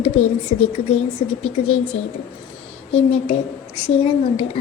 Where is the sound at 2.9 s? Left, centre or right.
Left.